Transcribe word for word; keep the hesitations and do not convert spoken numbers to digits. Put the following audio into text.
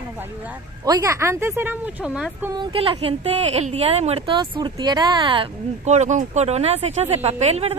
Nos va a ayudar. Oiga, antes era mucho más común que la gente el Día de Muertos surtiera con coronas hechas de papel, ¿verdad?